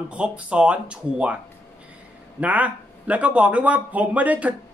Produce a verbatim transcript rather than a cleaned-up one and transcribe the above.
ครบซ้อนชัวร์ นะแล้วก็บอกด้วยว่าผมไม่ได้